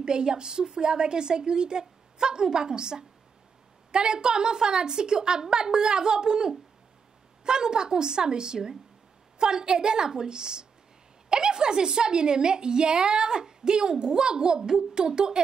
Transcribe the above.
Peyi ap soufri avèk ensekirite. Fòk nou pa konsa. Gade kòman fanatik yo ap bat bravo pou nou. Fò nou pa konsa mesye. Fò n ede lapolis. Ebyen frè e sè byeneme, yè gen yon gwo gwo bout tonton.